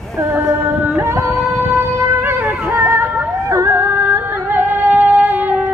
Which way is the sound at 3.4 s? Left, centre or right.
Right.